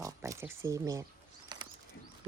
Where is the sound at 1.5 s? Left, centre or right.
Centre.